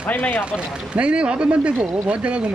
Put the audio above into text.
भाई मैं यहाँ पर हूँ। नहीं नहीं, वहाँ पे मत देखो, वो बहुत जगह घूमे।